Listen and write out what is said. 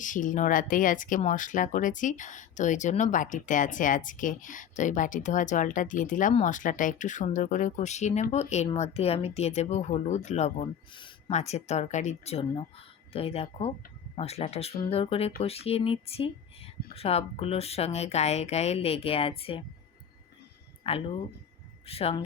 শিলনোড়াতেই আজকে মশলা করেছি, তো ওই জন্য বাটিতে আছে আজকে। তো এই বাটি ধোয়া জলটা দিয়ে দিলাম, মশলাটা একটু সুন্দর করে কষিয়ে নেব। এর মধ্যে আমি দিয়ে দেব হলুদ, লবণ মাছের তরকারির জন্য। তো এই দেখো মশলাটা সুন্দর করে কষিয়ে নিচ্ছি, সবগুলোর সঙ্গে গায়ে গায়ে লেগে আছে আলু সঙ্গে।